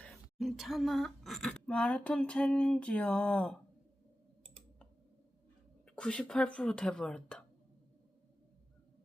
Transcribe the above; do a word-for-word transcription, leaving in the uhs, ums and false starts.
괜찮아. 마라톤 챌린지요. 구십팔 퍼센트 돼버렸다.